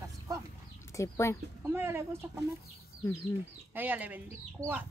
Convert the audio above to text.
Las compra. Sí, pues. Como a ella le gusta comer. A ella le vendí 4.